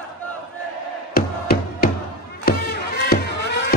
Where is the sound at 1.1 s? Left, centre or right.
Left.